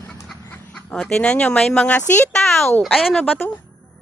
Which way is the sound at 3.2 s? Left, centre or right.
Left.